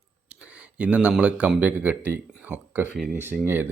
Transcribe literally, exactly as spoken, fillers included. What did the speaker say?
ഇന്ന് നമ്മൾ കമ്പിയൊക്കെ കെട്ടി ഒക്കെ ഫിനിഷിങ് ചെയ്ത്.